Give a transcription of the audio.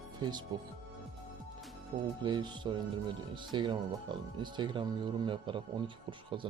Facebook, Google Play Store indirme diyor. Instagram'a bakalım. Instagram yorum yaparak 12 kuruş kazan.